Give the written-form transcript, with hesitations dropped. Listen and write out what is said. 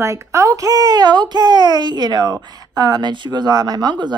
Like, okay, okay, you know. And she goes on, my mom goes on.